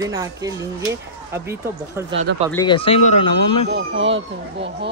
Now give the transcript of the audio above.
दिन आके लेंगे। अभी तो बहुत ज़्यादा पब्लिक ऐसा ही बोल रहा ना मैं। बहुत बहुत।